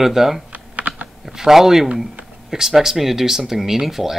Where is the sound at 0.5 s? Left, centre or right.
Right.